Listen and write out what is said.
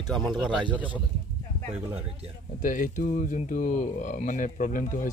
এইটো আমালোকৰ ৰাইজৰ চব হৈ গ'ল আৰু এতিয়া। এতিয়া এইটো যোনটো মানে প্ৰব্লেমটো হৈছে।